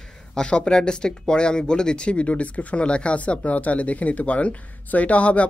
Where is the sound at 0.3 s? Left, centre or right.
Left.